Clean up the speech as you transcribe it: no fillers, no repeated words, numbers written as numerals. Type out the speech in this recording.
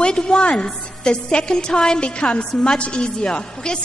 It once, the second time becomes much easier. Porque